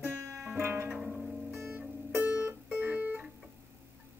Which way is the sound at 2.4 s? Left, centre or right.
Right.